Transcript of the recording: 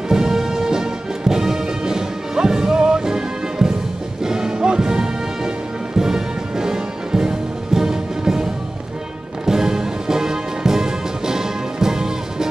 Baczność!